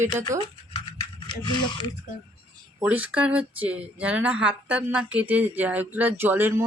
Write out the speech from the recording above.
এটা তো এগুলো পরিষ্কার। পরিষ্কার হচ্ছে, যেন না হাতটা না কেটে যায়, এগুলো জলের মধ্যে।